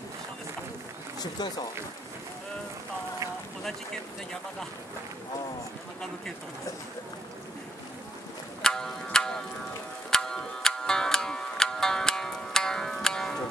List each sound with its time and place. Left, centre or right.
8.6 s music: centre